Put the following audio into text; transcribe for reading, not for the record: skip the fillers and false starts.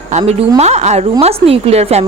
আমি রুমা আর রুমাস nuclear family.